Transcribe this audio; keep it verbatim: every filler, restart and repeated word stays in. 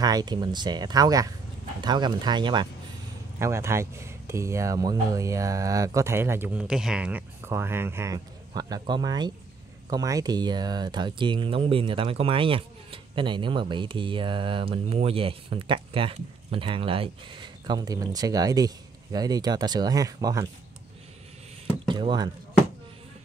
Thay thì mình sẽ tháo ra, mình tháo ra mình thay nha bạn, tháo ra thay. Thì uh, mọi người uh, có thể là dùng cái hàng á, kho hàng hàng hoặc là có máy, có máy thì uh, thợ chuyên đóng pin người ta mới có máy nha. Cái này nếu mà bị thì uh, mình mua về mình cắt ra mình hàng lại, không thì mình sẽ gửi đi, gửi đi cho ta sửa ha, bảo hành, sửa bảo hành.